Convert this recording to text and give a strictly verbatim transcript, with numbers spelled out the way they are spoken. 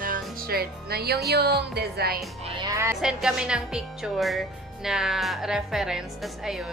Ng shirt. Na yung, yung design. Ayan. Send kami ng picture na reference. Tapos ayun.